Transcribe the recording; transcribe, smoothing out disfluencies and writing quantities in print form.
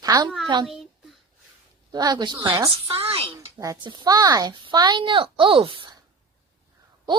다음 편 또 하고 싶어요? Let's find. Let's find. Find a wolf.